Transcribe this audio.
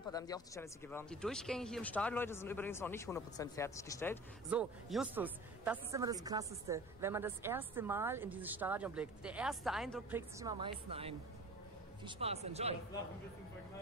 Da haben die auch die Champions League gewonnen. Die Durchgänge hier im Stadion, Leute, sind übrigens noch nicht 100% fertiggestellt. So, Justus, das ist immer das Krasseste, wenn man das erste Mal in dieses Stadion blickt. Der erste Eindruck prägt sich immer am meisten ein. Viel Spaß, enjoy.